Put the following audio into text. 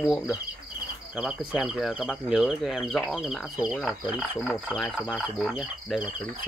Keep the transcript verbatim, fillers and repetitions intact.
Mua cũng được. Các bác cứ xem cho các bác nhớ cho em rõ cái mã số là clip số một, số hai, số ba, số bốn nhé. Đây là clip số.